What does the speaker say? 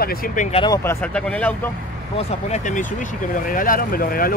Que siempre encaramos para saltar con el auto. Vamos a poner este Mitsubishi que me lo regalaron, me lo regaló.